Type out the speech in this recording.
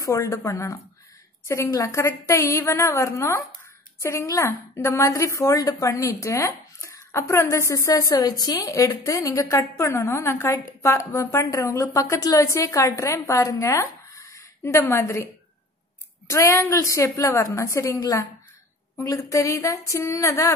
Fold பண்ணணும். சரிங்களா? கரெக்டா ஈவனா வரணும். சரிங்களா? இந்த மாதிரி ஃபோல்டு பண்ணிட்டு அப்புறம் அந்த சிசர்ஸை வச்சு எடுத்து நீங்க கட் பண்ணணும். நான் கட் பண்றேன், உங்களுக்கு பக்கத்துல வச்சே காட்டுறேன் பாருங்க. இந்த மாதிரி ட்ரையாங்கிள் ஷேப்ல வரணும். சரிங்களா? உங்களுக்கு தெரியுதா? சின்னதா.